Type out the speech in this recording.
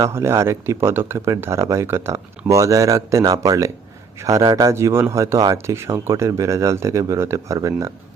হলে আরেকটি পদক্ষেপের ধারাবাহিকতা বজায় রাখতে না পারলে সারাটা জীবন হয়তো আর্থিক সংকটের বেড়াজাল থেকে বেরোতে পারবেন না।